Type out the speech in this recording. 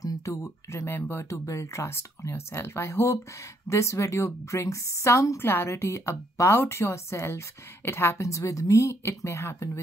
To remember to build trust on yourself. I hope this video brings some clarity about yourself. It happens with me, it may happen with